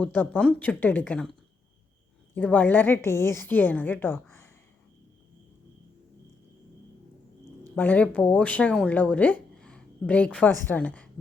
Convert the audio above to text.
ഊത്തപ്പം ചുട്ടെടുക്കണം. ഇത് വളരെ ടേസ്റ്റിയാണ് കേട്ടോ. വളരെ പോഷകമുള്ള ഒരു ബ്രേക്ക്ഫാസ്റ്റാണ്.